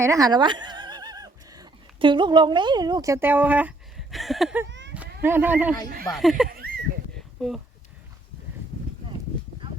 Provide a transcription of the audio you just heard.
นะหาแล้ววะ ถึงลูกลงนี่ลูกจะแตวค่ะ นั่นนั่นนั่น ไอ้บาท โอ้